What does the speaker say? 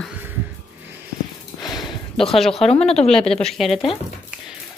Το χαζοχαρούμενο το βλέπετε πως χαίρεται.